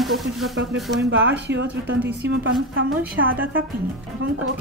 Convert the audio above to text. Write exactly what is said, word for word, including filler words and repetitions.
Um pouco de papel crepom embaixo e outro tanto em cima para não ficar manchada a capinha. Vamos colocar